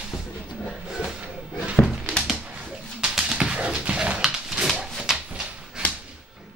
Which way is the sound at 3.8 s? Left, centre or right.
Right.